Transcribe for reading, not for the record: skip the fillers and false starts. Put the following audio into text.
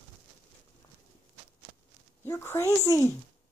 You're crazy.